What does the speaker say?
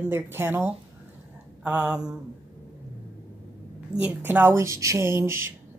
In their kennel. You can always change.